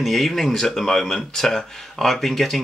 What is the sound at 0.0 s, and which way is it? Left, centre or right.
Speech, centre.